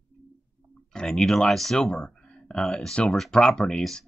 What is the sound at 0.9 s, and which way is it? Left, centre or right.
Speech, centre.